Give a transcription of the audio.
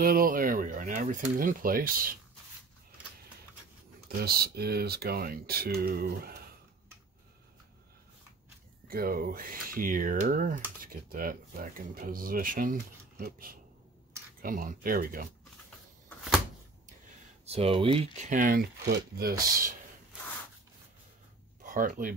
Little, there we are. Now everything's in place. This is going to go here. Let's get that back in position. Oops. Come on. There we go. So we can put this partly